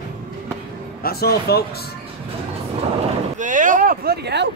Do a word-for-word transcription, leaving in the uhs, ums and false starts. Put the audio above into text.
That's all, folks. There. Oh, bloody hell!